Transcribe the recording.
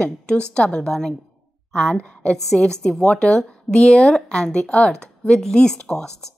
To stubble burning, and it saves the water, the air and the earth with least costs.